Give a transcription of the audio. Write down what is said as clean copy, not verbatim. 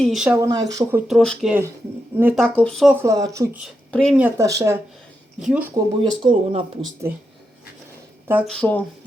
І ще вона, якщо хоч трошки не так обсохла, а чуть прим'ята ще юшку, обов'язково вона пустить. Так що.